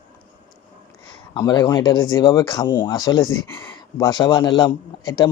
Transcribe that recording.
আমরা এখন এটারে যেভাবে খামো, আসলে বাসা বানালাম এটা।